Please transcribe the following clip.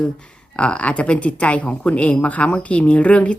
อาจจะเป็นจิตใจของคุณเองบางครั้งบางทีมีเรื่องที่